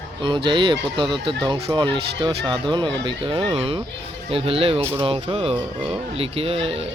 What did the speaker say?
অনুযায়ী প্রত্নতত্ত্বের ধ্বংস, অনিষ্ট সাধন ও বিকরণ ফেললে এবং কোনো অংশ লিখিয়ে।